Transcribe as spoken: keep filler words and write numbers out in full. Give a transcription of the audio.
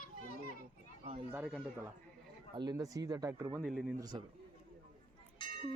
ಹಾಂ, ಇಲ್ಲಿ ದಾರಿ ಕಂಡೈತಲ್ಲ, ಅಲ್ಲಿಂದ ಸೀದಾ ಟ್ಯಾಕ್ಟ್ರ್ ಬಂದು ಇಲ್ಲಿ ನಿಂದ್ರಿಸೋದು.